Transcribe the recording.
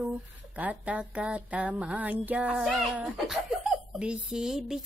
Kata-kata manja, bisi-bisi.